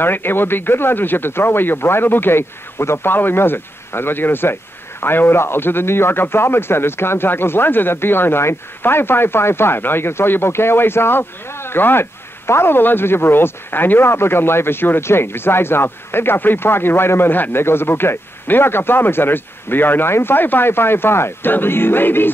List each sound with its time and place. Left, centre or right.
0.0 s a man's voice: left